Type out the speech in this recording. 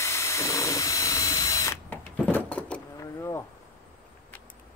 There we go.